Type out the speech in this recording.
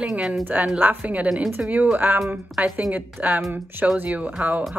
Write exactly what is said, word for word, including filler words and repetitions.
And, and laughing at an interview, um, I think it um, shows you how, how.